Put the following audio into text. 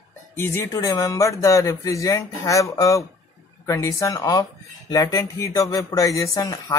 Easy to remember, the refrigerant have a condition of latent heat of vaporization.